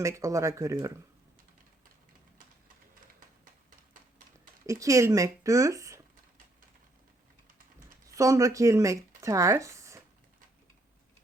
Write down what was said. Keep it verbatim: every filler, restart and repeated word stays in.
İlmek olarak örüyorum. İki ilmek düz, sonraki ilmek ters.